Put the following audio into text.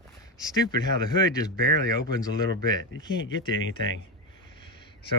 Stupid how the hood just barely opens a little bit. You can't get to anything. So.